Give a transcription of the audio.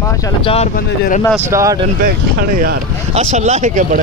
ماشاءاللہ چار بندے جیڑھے نا سٹارٹ ہن پئے کھڑے یار۔ اساں لائے کے بڑے۔